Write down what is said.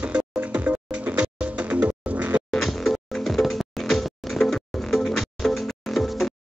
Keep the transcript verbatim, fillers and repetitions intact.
(no speech)